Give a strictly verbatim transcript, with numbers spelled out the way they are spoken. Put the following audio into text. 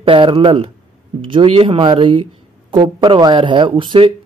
Parallel जो ये हमारी कॉपर वायर है उसे।